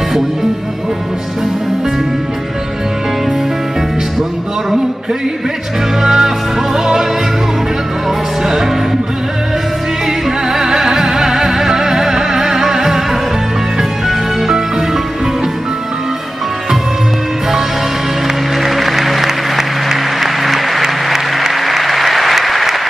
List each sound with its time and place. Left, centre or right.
6.0 s music: centre
10.5 s music: centre
18.6 s music: centre
20.8 s applause: centre